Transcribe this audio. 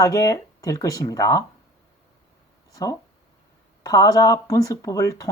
될 것입니다. 그래서 파자 분석법을